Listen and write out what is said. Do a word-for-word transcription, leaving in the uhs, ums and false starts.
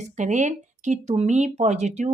करेल की तुम्ही पॉझिटिव्ह.